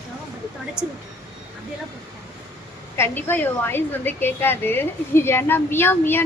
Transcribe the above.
But தொடச்சி விட்டு அப்படியெல்லாம் போட்டாங்க. கண்டிப்பா என் வாய்ஸ் வந்து கேட்காது. ஏன்னா மியா மியா.